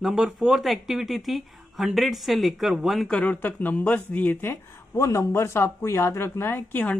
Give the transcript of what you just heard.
Number fourth activity थी 100 से लेकर 1 करोड़ तक नंबर्स दिए थे, वो नंबर्स आपको याद रखना है कि।